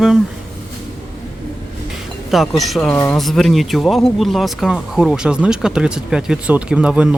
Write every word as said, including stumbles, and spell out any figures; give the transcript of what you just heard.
Також зверніть увагу, будь ласка, хороша знижка тридцять п'ять відсотків на вино.